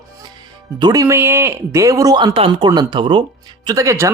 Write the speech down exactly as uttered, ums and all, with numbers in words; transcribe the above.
ದುಡಿಮೆಯೇ ದೇವರು ಅಂತ ಅಂದ್ಕೊಂಡಂಥವ್ರು, ಜೊತೆಗೆ ಜನ.